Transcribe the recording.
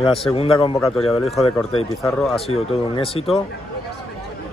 La segunda convocatoria del Hijo de Cortés y Pizarro ha sido todo un éxito.